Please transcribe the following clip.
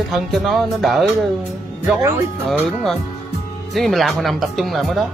Thân cho nó đỡ rối. Ừ đúng rồi. Nếu như mình làm hồi nằm tập trung làm ở đó.